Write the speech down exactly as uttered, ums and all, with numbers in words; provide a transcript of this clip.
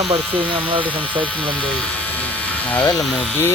പഠിച്ചു കഴിഞ്ഞാൽ നമ്മളവിടെ സംസാരിക്കുമ്പോൾ എന്തായി? അതല്ല, മുടി.